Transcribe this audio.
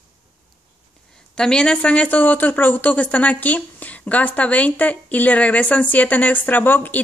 También están estos otros productos que están aquí. Gasta 20 y le regresan 7 en Extra Bucks y